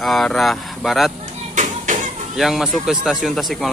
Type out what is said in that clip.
Arah barat yang masuk ke stasiun Tasikmalaya.